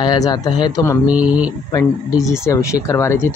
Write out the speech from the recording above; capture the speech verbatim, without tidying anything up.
जाता है। तो मम्मी पंडित जी से अभिषेक करवा रही थी।